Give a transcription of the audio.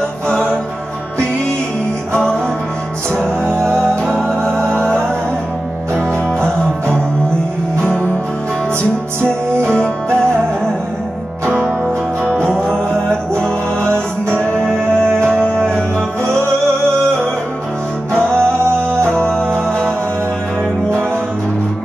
Be on time. I'm only here to take back what was never mine. Well.